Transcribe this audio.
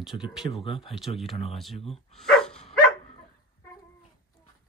쪽에 피부가 발적이 일어나가지고.